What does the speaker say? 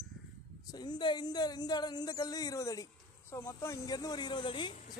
So இந்த இந்த இந்த இடம், இந்த கல் 20 அடி. ஸோ மொத்தம் இங்கேருந்து ஒரு 20 அடி. ஸோ.